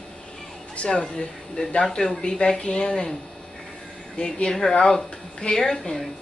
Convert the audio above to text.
So the doctor will be back in and they get her all prepared and